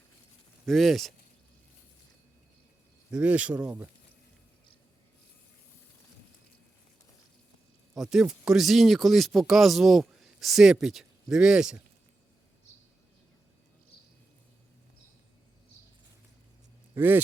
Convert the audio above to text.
Дивись. Дивись, що робить. А ти в корзині колись показував, сипить. Дивися. Дивись.